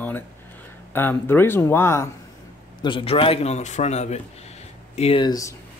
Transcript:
On it. The reason why there's a dragon on the front of it is